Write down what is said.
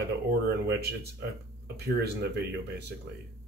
The order in which it appears in the video, basically.